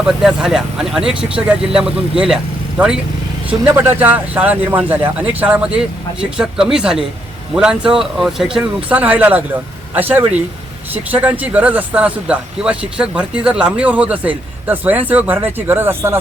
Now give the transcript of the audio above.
बदल्या झाल्या आणि अनेक शिक्षक या जिल्ह्यामधून गेल्या, त्यावेळी शून्यपटाच्या शाळा निर्माण झाल्या. अनेक शाळांमध्ये शिक्षक कमी झाले, मुलांचं शैक्षणिक नुकसान व्हायला लागलं. अशावेळी शिक्षकांची गरज असताना सुद्धा किंवा शिक्षक भरती जर लांबणीवर होत असेल तर स्वयंसेवक भरण्याची गरज असताना.